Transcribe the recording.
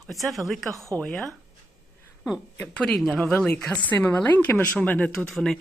Оця велика хоя, ну, порівняно велика з цими маленькими, що в мене тут вони.